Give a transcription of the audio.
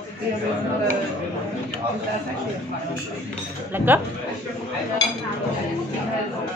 Lekker.